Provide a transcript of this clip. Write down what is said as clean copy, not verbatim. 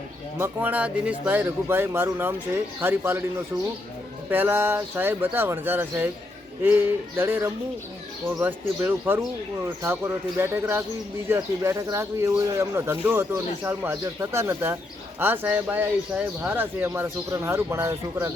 મકવાણા દિનેશભાઈ રઘુભાઈ મારું નામ છે, ખારી પાલડીનો છું હું. પહેલાં સાહેબ હતા વણઝારા સાહેબ, એ દડે રમવું, વસ્તી ભેળું ફરવું, ઠાકોરોથી બેઠક રાખવી, બીજાથી બેઠક રાખવી, એવો એમનો ધંધો હતો. નિશાળમાં હાજર થતા નહોતા. આ સાહેબ આયા, એ સાહેબ સારા છે, અમારા છોકરાને સારું ભણાવે, છોકરા.